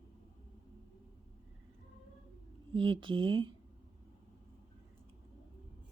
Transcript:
7.